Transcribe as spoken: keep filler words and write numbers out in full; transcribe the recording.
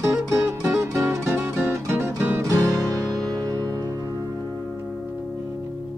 (no speech)